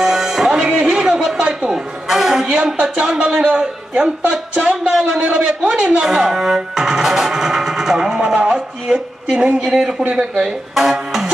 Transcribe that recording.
ನನಗೆ ಈಗ ಗೊತ್ತಾಯ್ತು ಎಂತ ಚಾಂಡಾಲನಿರಬೇಕು ನಿನ್ನ ಅಣ್ಣ. ತಮ್ಮನ ಆಸ್ತಿ ಎತ್ತಿ ನುಂಗಿ ನೀರು ಕುಡಿಬೇಕ.